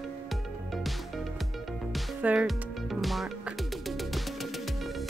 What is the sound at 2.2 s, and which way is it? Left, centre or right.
Speech, centre.